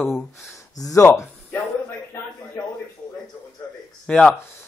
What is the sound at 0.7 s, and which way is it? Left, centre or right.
Speech, left.